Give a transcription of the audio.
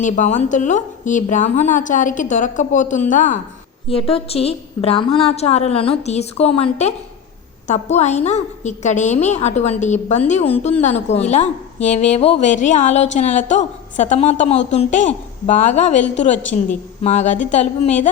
ఇన్ని భవంతుల్లో ఈ బ్రాహ్మణాచారికి దొరక్కపోతుందా? ఎటొచ్చీ బ్రాహ్మణాచారులను తీసుకోమంటే తప్పు అయినా ఇక్కడేమీ అటువంటి ఇబ్బంది ఉంటుందనుకోను. ఇలా ఏవేవో వెర్రి ఆలోచనలతో సతమతమవుతుంటే బాగా వెలుతురొచ్చింది. మా గది తలుపు మీద.